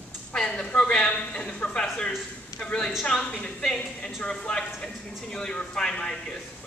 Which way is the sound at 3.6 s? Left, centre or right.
Centre.